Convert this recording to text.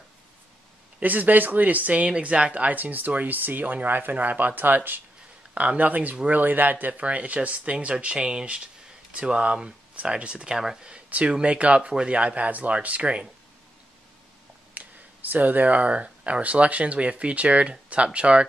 This is basically the same exact iTunes Store you see on your iPhone or iPod Touch. Nothing's really that different. It's just things are changed to, sorry, I just hit the camera, to make up for the iPad's large screen. So there are our selections. We have featured, top chart.